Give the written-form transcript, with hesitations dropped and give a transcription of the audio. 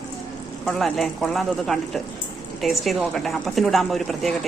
കൊള്ളാം അല്ലേ? കൊള്ളാൻ തോന്നുന്നു കണ്ടിട്ട്. ടേസ്റ്റ് ചെയ്ത് നോക്കട്ടെ. അപ്പത്തിനൂടാകുമ്പോൾ ഒരു പ്രത്യേക.